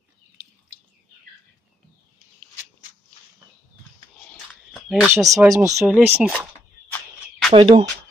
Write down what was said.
А я сейчас возьму свою лесенку, пойду.